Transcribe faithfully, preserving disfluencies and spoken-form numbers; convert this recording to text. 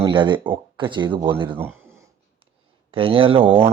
ഇല്ലാതെ ഒക്കെ ചെയ്തു പോന്നിരുന്നു. കഴിഞ്ഞ കൊല്ലം ഓണം.